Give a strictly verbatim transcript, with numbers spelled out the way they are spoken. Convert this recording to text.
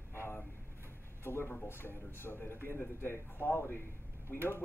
um, deliverable standards, so that at the end of the day, quality, we know.